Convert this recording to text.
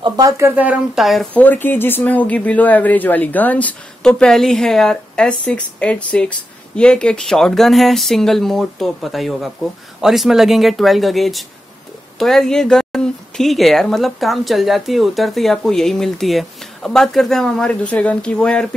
अब बात करते हैं यार हम टायर 4 की, जिसमें होगी बिलो एवरेज वाली गन्स। तो पहली है यार S686, ये एक शॉर्ट गन है, सिंगल मोड, तो पता ही होगा आपको, और इसमें लगेंगे 12 गेज। तो यार ये गन ठीक है यार, मतलब काम चल जाती है, उतरते ही आपको यही मिलती है। अब बात करते हैं हम हमारे दूसरे गन की, वो है यार।